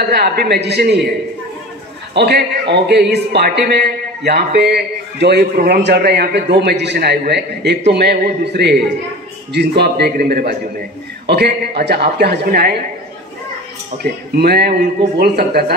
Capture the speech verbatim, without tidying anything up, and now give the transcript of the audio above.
लग रहा है आप भी मैजिशियन ही है। ओके ओके, इस पार्टी में यहाँ पे जो ये प्रोग्राम चल रहा है, यहाँ पे दो मैजिशियन आए हुए हैं। एक तो मैं हूँ, दूसरे जिनको आप देख रहे हैं मेरे बाजू में। ओके, अच्छा, आपके हस्बैंड आए? ओके, मैं उनको बोल सकता था।